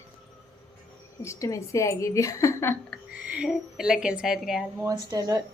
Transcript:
ಎಷ್ಟು ಮೆಸ್ಸಿ ಆಗಿದೆಯಾ. ಎಲ್ಲ ಕೆಲಸ ಆಯ್ತು ಆಲ್ಮೋಸ್ಟ್ ಎಲ್ಲ.